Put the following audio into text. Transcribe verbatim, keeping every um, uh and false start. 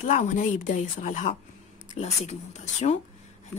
تطلع، وهنا يبدا يصرى لها la segmentation.